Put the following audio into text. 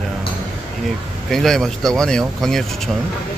이게 굉장히 맛있다고 하네요. 강력 추천.